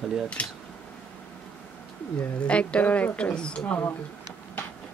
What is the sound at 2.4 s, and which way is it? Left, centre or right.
Speech, left.